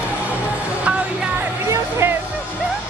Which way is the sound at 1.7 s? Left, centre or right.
Right.